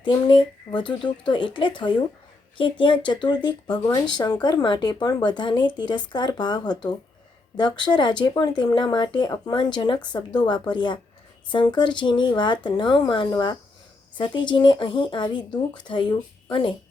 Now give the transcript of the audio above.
તેમને વધુ દુઃખ તો એટલે થયું કે ત્યાં ચતુર્દિક ભગવાન શંકર માટે પણ બધાને તિરસ્કાર ભાવ હતો. દક્ષરાજે પણ તેમના માટે અપમાનજનક શબ્દો વાપર્યા. શંકરજીની વાત ન માનવા સતીજીને અહીં આવી દુઃખ થયું અને